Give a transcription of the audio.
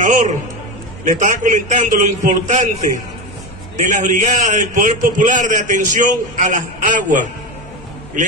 Le estaba comentando lo importante de las brigadas del Poder Popular de atención a las aguas.